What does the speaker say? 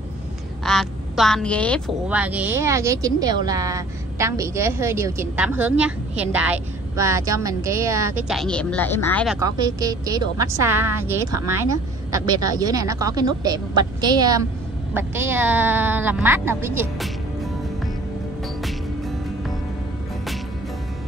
Toàn ghế phụ và ghế chính đều là trang bị ghế hơi điều chỉnh 8 hướng nha, hiện đại và cho mình cái trải nghiệm là êm ái và có cái chế độ massage ghế thoải mái nữa. Đặc biệt là ở dưới này nó có cái nút để bật cái làm mát nào quý vị.